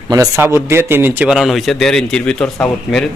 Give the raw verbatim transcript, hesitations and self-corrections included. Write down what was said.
মানে সাবুট দিয়ে তিন ইঞ্চি বানানো হয়েছে, দেড় ইঞ্চির ভিতর সাবুট মেরে।